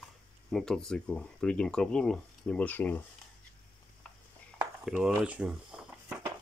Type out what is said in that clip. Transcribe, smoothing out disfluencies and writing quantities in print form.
Мотоцикл. Перейдем к обзору небольшому. Переворачиваем.